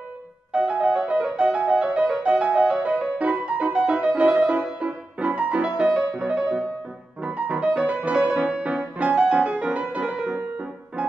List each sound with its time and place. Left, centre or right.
0.5 s music: right